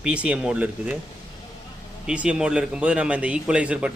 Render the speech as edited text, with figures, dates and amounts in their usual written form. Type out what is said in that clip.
BCM மோடில் இருக்குது. BCM மோடில் இருக்கும்போது நம்ம இந்த ஈக்குவலைசர் பட்டன்.